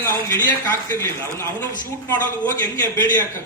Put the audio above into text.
ಅವ್ನು ಹಿಡಿಯಕ್ ಆಗ್ತಿರ್ಲಿಲ್ಲ. ಅವನು ಶೂಟ್ ಮಾಡೋದು ಹೋಗಿ ಹೆಂಗೆ ಬೇಡಿ ಹಾಕ.